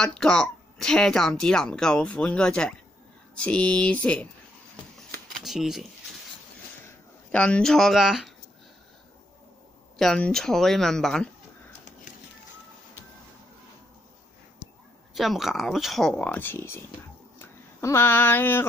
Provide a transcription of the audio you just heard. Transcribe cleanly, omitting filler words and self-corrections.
國車站指南舊款嗰隻，黐線，黐線，印錯㗎，印錯嘅英文版，真係有冇搞錯啊！黐線！咁啊，呢個。